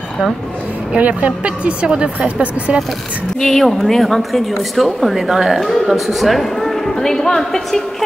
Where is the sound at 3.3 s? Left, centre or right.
Centre.